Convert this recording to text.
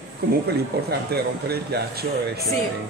Comunque l'importante è rompere il ghiaccio e Sì.